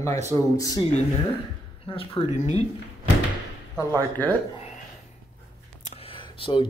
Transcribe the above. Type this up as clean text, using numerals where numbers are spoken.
Nice old seat in there. That's pretty neat. I like that. So.